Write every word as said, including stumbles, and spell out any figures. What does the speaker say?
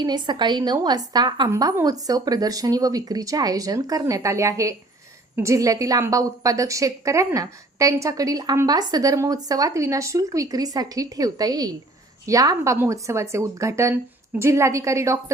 सकाळी नऊ वाजता आंबा महोत्सव प्रदर्शनी व विक्रीचे आयोजन करण्यात आले आहे. जिल्ह्यातील आंबा उत्पादक शेतकऱ्यांना त्यांच्याकडील आंबा सदर महोत्सवात विनाशुल्क विक्रीसाठी ठेवता येईल. या आंबा महोत्सवाचे उद्घाटन जिल्हाधिकारी डॉक्टर.